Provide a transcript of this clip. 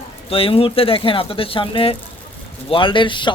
তো এই মুহূর্তে দেখেন আপনাদের সামনে ওয়ার্ল্ডের সব।